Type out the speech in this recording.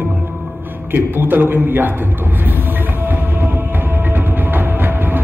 Mal. Qué puta lo que enviaste entonces.